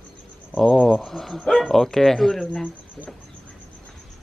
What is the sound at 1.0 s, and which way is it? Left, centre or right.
Speech, centre.